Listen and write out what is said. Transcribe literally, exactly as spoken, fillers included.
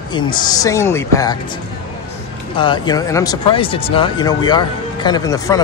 Insanely packed. Uh, you know, and I'm surprised it's not, you know, we are kind of in the front of